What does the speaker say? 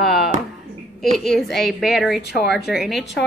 It is a battery charger, and it